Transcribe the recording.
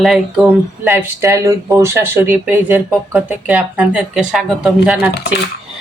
আলাইকুম। Lifestyle with বউ শাশুড়ি পেজের পক্ষ থেকে আপনাদেরকে স্বাগতম জানাচ্ছি।